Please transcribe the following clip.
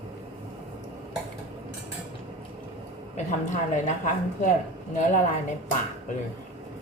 ไปทำทานเลยนะคะเพื่อนๆเนื้อละลายในปากเลย